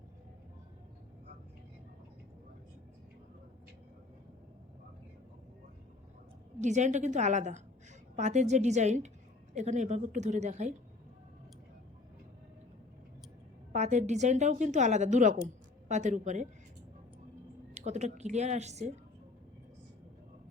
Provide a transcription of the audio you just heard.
ডিজাইনটা কিন্তু আলাদা, পাতের যে ডিজাইন, এখানে এভাবে একটু ধরে দেখাই, পাতের ডিজাইনটাও কিন্তু আলাদা, দুরকম পাতের উপরে। কতটা ক্লিয়ার আসছে।